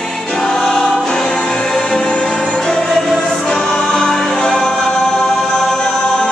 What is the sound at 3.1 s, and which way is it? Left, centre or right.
Choir, centre.